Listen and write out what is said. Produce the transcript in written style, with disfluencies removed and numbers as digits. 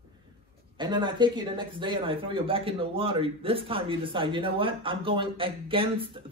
And then I take you the next day and I throw you back in the water. This time you decide, you know what? I'm going against